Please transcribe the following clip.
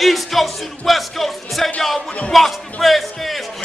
East Coast to the West Coast to tell y'all when the Washington Redskins.